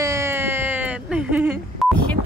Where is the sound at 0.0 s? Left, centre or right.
Centre.